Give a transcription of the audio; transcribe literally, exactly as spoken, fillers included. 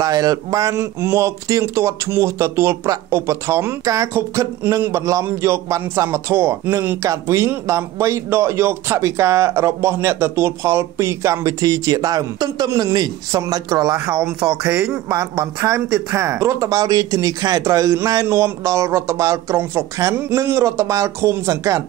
ដែលបានមកផ្ទៀងផ្ទាត់ឈ្មោះទទួលប្រាក់ឧបត្ថម្ភ ការខុបខិតនិងបន្លំយកប័ណ្ណសមធម៌ និងកាតវីង ដើម្បីដកយកថវិការបស់អ្នកទទួលផលពីកម្មវិធីជាដើម។ ទន្ទឹមនឹងនេះ សម្ដេចក្រឡាហោមសខេងបានបន្ថែមទៀតថា រដ្ឋបាលរាជធានីខេត្តត្រូវណែនាំដល់រដ្ឋបាលក្រុងស្រុកខណ្ឌ និងរដ្ឋបាលឃុំសង្កាត់។